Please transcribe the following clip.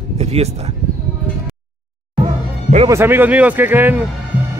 De fiesta. Bueno, pues amigos míos, ¿qué creen?